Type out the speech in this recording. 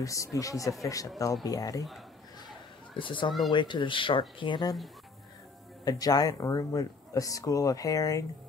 Species of fish that they'll be adding. This is on the way to the shark cannon. A giant room with a school of herring.